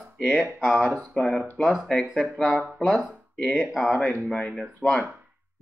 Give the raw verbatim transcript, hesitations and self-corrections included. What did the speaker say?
A R square plus etcetera plus A R n minus one.